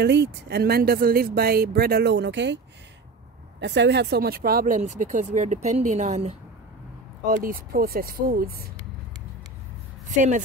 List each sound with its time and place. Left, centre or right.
0.0 s speech: right
10.0 s a woman's voice: right